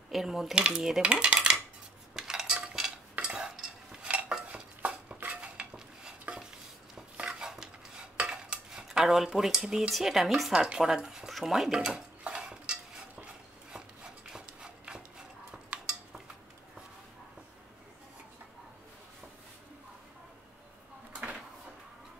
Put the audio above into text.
এর মধ্যে দিয়ে দেব। আর অল্প রেখে দিয়েছি, এটা আমি সার্ভ করার সময় দেব।